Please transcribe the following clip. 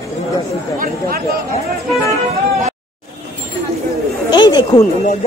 এই দেখুন।